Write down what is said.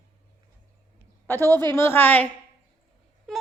ปลาทูฝีมือใคร